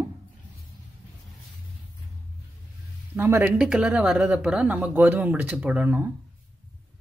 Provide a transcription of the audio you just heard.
நம்ம ரெண்டு கலராக வர்றதப்புறம் நம்ம கோதுமை முடிச்சு போடணும்.